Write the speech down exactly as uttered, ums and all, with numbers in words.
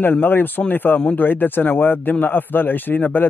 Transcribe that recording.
المغرب صنف منذ عدة سنوات ضمن أفضل عشرين بلد.